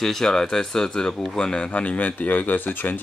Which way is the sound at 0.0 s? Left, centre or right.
Centre.